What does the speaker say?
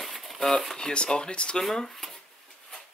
Hier ist auch nichts drin.